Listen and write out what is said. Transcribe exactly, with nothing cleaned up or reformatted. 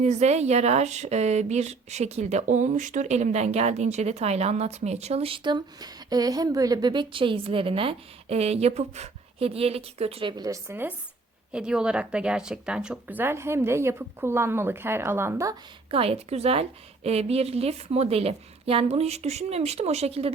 Yarar bir şekilde olmuştur. Elimden geldiğince detaylı anlatmaya çalıştım. Hem böyle bebek çeyizlerine yapıp hediyelik götürebilirsiniz. Hediye olarak da gerçekten çok güzel. Hem de yapıp kullanmalık her alanda gayet güzel bir lif modeli. Yani bunu hiç düşünmemiştim. O şekilde.